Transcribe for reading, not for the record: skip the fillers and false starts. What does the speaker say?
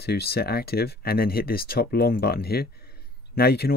To set active and then hit this top long button here. Now you can